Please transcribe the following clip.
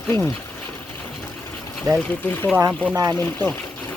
Dahil pipinturahan po namin to.